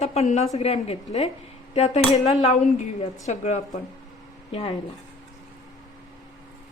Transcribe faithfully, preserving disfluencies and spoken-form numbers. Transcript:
आता पन्नास ग्रॅम घेतले ते. आता ह्याला लावून घेऊयात सगळं आपण ह्या ह्याला.